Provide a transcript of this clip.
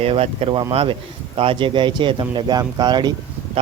એ વાત કરવામાં આવે તો આ જે ગાય છે તમને ગામ કારડી.